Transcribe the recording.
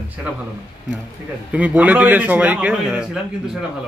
সেটা ভালো না। ঠিক আছে, তুমি বলে দিলে সবাইকে। এনেছিলাম, কিন্তু সেটা ভালো।